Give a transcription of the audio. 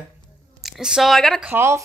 So I got a call.